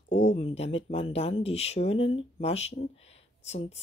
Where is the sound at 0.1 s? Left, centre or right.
Left.